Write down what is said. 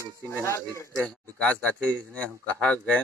उसी में हम भीगते हैं। विकास गाथी इसने हम कहा गए।